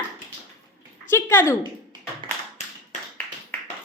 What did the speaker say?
ಚಿಕ್ಕದು.